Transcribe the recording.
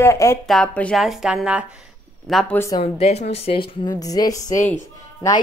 Etapa já está na posição 16º no 16. Na